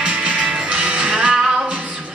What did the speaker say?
Times.